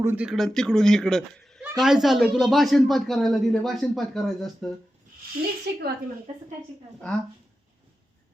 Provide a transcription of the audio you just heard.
तिकडं, तिकडून इकडं. काय चाललंय? तुला भाषण पाठ करायला दिले, भाषण पाठ करायचं असतं. नीट शिकवा की मग, कसं काय शिकवा? हा.